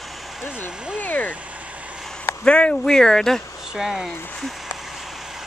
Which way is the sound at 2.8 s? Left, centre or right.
Centre.